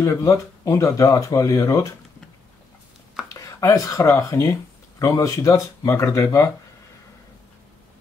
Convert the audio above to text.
აუცილებლად უნდა დაათვალიეროთ აი ეს ხრახნი, რომელშიდაც მაგრდება.